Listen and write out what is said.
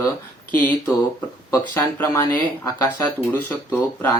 की तो पक्ष्यांप्रमाणे आकाशात उडू शकतो.